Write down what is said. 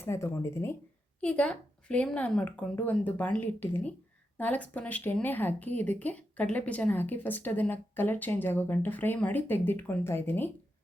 ತೊಗೊಂಡಿದ್ದೀನಿ. ಈಗ ಫ್ಲೇಮ್ನ ಆನ್ ಮಾಡಿಕೊಂಡು ಒಂದು ಬಾಣಲಿ ಇಟ್ಟಿದ್ದೀನಿ. 4 ಸ್ಪೂನಷ್ಟು ಎಣ್ಣೆ ಹಾಕಿ ಇದಕ್ಕೆ ಕಡಲೆ ಬೀಜನ ಹಾಕಿ ಫಸ್ಟ್ ಅದನ್ನು ಕಲರ್ ಚೇಂಜ್ ಆಗೋ ಗಂಟ ಫ್ರೈ ಮಾಡಿ ತೆಗೆದಿಟ್ಕೊಳ್ತಾ ಇದ್ದೀನಿ.